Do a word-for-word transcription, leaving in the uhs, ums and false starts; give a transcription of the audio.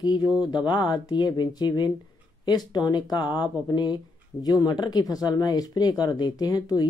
की जो दवा आती है विंचीविन, इस टॉनिक का आप अपने जो मटर की फसल में स्प्रे कर देते हैं तो।